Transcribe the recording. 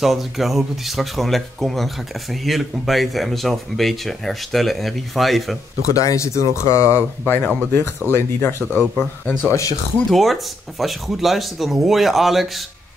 Dus ik hoop dat hij straks gewoon lekker komt. En dan ga ik even heerlijk ontbijten en mezelf een beetje herstellen en reviven. De gordijnen zitten nog bijna allemaal dicht. Alleen die daar staat open. En zoals je goed hoort, of als je goed luistert, dan hoor je Alex.